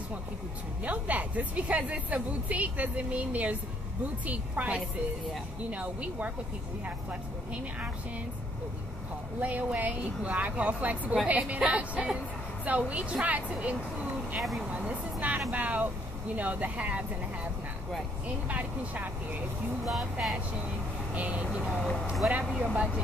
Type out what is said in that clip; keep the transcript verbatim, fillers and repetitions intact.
Want people to know that just because it's a boutique doesn't mean there's boutique prices. Prices, yeah. You know, we work with people. We have flexible payment options, what we call layaway, what I call flexible Right. payment options. So we try to include everyone. This is not about, you know, the haves and the have-nots. Right. Anybody can shop here. If you love fashion and, you know, whatever your budget